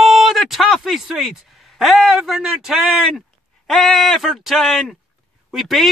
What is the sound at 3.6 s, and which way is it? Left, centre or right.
Speech, centre.